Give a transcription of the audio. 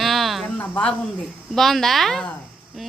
తిన్న బాగుంది. బాగుందా?